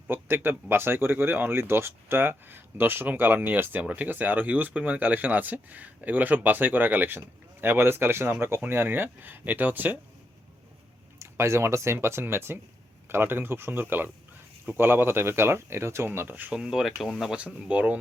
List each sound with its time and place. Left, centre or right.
0.1 s speech: right
11.2 s speech: right
16.5 s speech: centre
17.3 s speech: centre